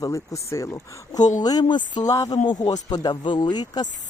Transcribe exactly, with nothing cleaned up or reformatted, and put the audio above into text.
Велику силу. Коли ми славимо Господа, велика